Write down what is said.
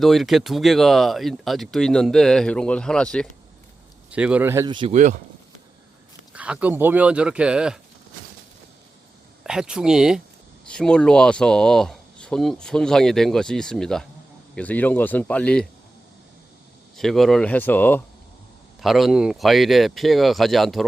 또 이렇게 두 개가 아직도 있는데 이런 걸 하나씩 제거를 해 주시고요. 가끔 보면 저렇게 해충이 침을 놓아서 손상이 된 것이 있습니다. 그래서 이런 것은 빨리 제거를 해서 다른 과일에 피해가 가지 않도록.